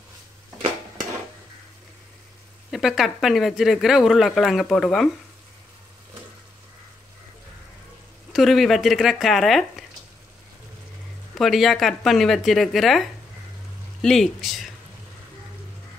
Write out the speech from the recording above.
இப்போ கட் பண்ணி வச்சிருக்கிற உருளைக்கிழங்கு போடுவோம். துருவி வச்சிருக்கிற கேரட், பொடியாக கட் பண்ணி வச்சிருக்கிற லீக்ஸ்.